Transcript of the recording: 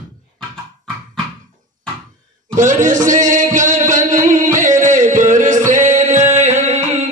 बरसे गगन मेरे बरसे नयन।